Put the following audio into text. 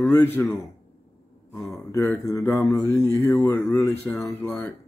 Original Derek and the Dominos, and you hear what it really sounds like.